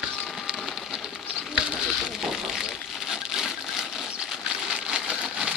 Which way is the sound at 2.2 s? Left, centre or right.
Centre.